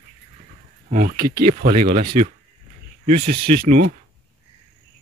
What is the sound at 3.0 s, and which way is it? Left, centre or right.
Speech, right.